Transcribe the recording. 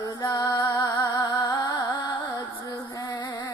लाज है।